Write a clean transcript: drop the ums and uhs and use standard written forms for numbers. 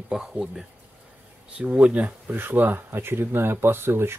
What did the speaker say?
По хобби. Сегодня пришла очередная посылочка.